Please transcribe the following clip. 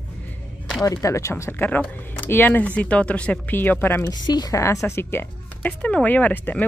Ahorita lo echamos al carro. Y ya necesito otro cepillo para mis hijas, así que este me voy a llevar este. Me